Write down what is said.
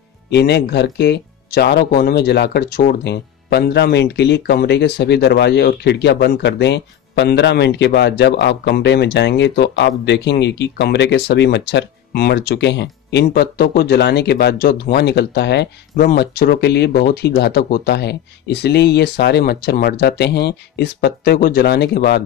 इन्हें घर के चारों कोनों में जलाकर छोड़ दें। 15 मिनट के लिए कमरे के सभी दरवाजे और खिड़कियां बंद कर दें। 15 मिनट के बाद जब आप कमरे में जाएंगे तो आप देखेंगे कि कमरे के सभी मच्छर मर चुके हैं। इन पत्तों को जलाने के बाद जो धुआं निकलता है वह मच्छरों के लिए बहुत ही घातक होता है, इसलिए ये सारे मच्छर मर जाते हैं। इस पत्ते को जलाने के बाद।